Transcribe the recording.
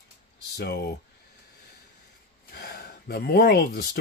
So the moral of the story.